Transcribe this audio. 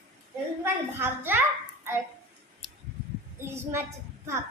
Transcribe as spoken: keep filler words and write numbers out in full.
ইলিশ মাছ ভাজা আর ইলিশ মাছ।